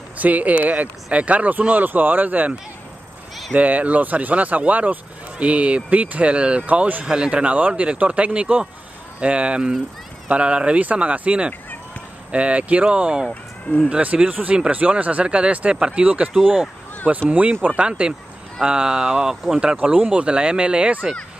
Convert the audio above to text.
Sí, Carlos, uno de los jugadores de los Arizona Saguaros, y Pete, el coach, el entrenador, director técnico, para la revista Magazine. Quiero recibir sus impresiones acerca de este partido que estuvo pues muy importante contra el Columbus de la MLS.